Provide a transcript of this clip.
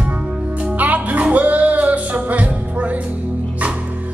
I do worship and praise.